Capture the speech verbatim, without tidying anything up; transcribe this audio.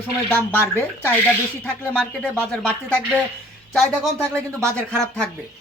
সময় দাম বাড়বে, চাহিদা বেশি থাকলে মার্কেটে বাজার বাড়তে থাকবে, চাহিদা কম থাকলে কিন্তু বাজার খারাপ থাকবে।